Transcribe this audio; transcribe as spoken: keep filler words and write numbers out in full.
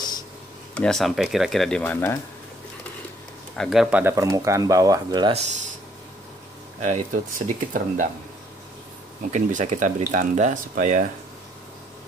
Sampai kira-kira di mana, agar pada permukaan bawah gelas eh, itu sedikit terendam. Mungkin bisa kita beri tanda supaya.